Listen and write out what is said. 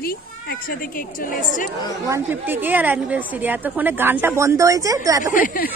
একসাথে কেক চলে এসেছে। 150K আর অ্যানিভার্সারি। এতক্ষণে গানটা বন্ধ হয়েছে তো এতক্ষণে।